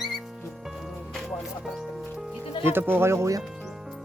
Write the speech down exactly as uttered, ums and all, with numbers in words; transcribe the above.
Dito po kayo, kuya.